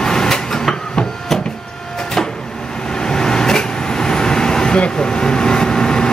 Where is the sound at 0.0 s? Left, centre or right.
Centre.